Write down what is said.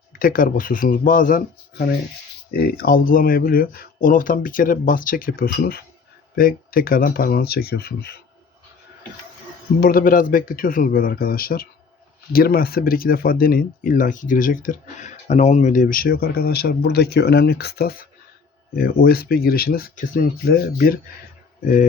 Tekrar basıyorsunuz. Bazen hani algılamayabiliyor. On off'tan bir kere bas çek yapıyorsunuz ve tekrardan parmağınızı çekiyorsunuz. Burada biraz bekletiyorsunuz böyle arkadaşlar. Girmezse bir iki defa deneyin. İlla ki girecektir. Hani olmuyor diye bir şey yok arkadaşlar. Buradaki önemli kıstas USB girişiniz kesinlikle bir